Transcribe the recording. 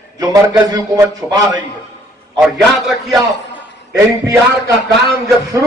जो मरकजी हुकूमत छुपा रही है। और याद रखिए आप, NPR का काम जब शुरू